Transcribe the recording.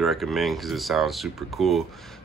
Recommend because it sounds super cool.